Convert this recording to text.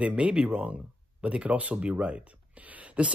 They may be wrong, but they could also be right. The